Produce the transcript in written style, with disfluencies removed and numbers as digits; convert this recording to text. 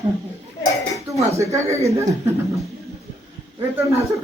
Tú más se caga. Esto nace.